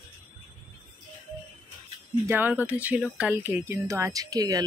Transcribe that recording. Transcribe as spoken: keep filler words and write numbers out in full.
যাওয়ার কথা ছিল কালকে, কিন্তু আজকে গেল।